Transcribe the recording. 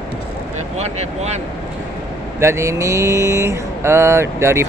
F1, F1. Dan ini dari